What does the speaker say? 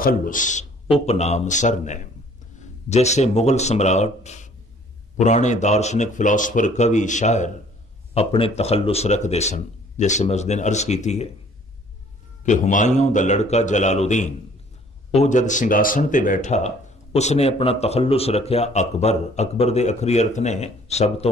तखल्लुस, उपनाम, सरनेम। जैसे मुगल सम्राट, पुराने दार्शनिक, फिलोसफर, कवि, शायर अपने तखल्लुस रखते सन। जैसे मैं उस दिन अर्ज की है कि हुमायूं का लड़का जलालुद्दीन, वो जद सिंहासन ते बैठा, उसने अपना तखल्लुस रखा अकबर। अकबर के अखरी अर्थ ने सब तो।